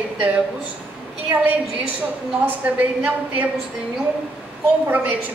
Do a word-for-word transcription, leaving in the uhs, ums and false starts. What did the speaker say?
Respeitamos e, além disso, nós também não temos nenhum comprometimento.